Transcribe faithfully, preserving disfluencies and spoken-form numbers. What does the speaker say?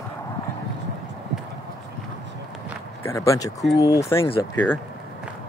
Got a bunch of cool things up here.